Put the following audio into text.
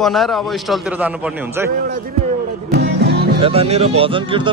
बनाएर अब स्टलतिर जानुपर्ने हुन्छ है। यतानिर भजन कीर्तन।